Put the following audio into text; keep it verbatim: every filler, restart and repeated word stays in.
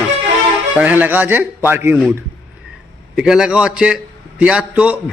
কারণ এখানে লেখা আছে পার্কিং মোড। এখানে লেখা হচ্ছে তিয়াত্তর।